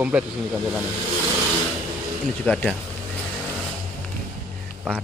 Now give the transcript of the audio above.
Komplit di sini, kawan-kawan. Ini juga ada.